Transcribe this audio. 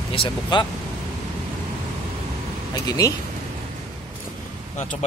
Ini saya buka kayak gini. Nah, coba.